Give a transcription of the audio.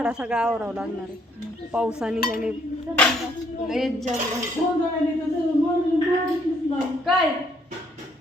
सगळं आवरावं लागणार आहे पावसाने ह्याने लयच जाम झालं. काय?